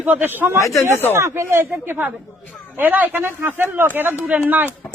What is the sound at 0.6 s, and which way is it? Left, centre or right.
Speech, left.